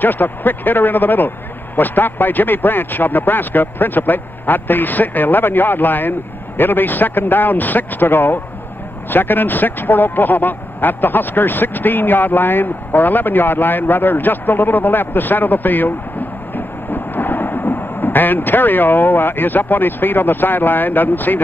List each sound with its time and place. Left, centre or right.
0.0 s speech: left